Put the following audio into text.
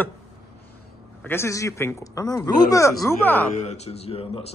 I guess this is your pink one. Oh no, rhubarb. Yeah, it is, yeah, and that's